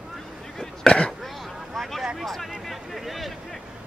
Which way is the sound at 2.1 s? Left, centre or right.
Centre.